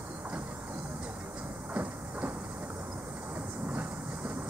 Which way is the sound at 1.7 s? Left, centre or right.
Right.